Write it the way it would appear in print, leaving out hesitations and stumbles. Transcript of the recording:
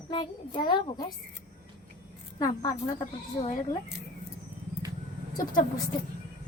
Maggi জ্বালাবো gas? না, পারবো না। তারপর কিছু হয়ে গেলে চুপচাপ বসতে।